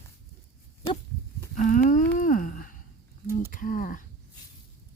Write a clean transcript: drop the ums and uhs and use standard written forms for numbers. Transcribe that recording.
อึ๊บ นี่ค่ะ